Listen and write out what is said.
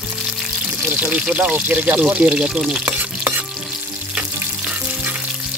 Lisod sa lisod na, okay ra gyapon. Okay ra gyapon.